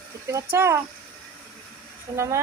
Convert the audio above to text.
দেখতে পাচ্ছ সোনামা?